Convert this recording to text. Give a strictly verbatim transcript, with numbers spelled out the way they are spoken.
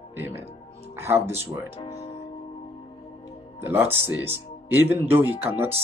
Amen. I have this word. The Lord says, even though he cannot